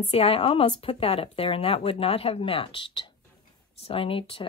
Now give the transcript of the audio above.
See, I almost put that up there and that would not have matched. So I need to